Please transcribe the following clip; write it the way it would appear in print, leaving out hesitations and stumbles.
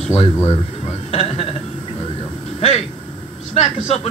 Slave later. Right? There you go. Hey, smack us up.